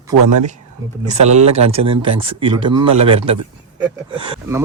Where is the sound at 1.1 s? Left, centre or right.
Right.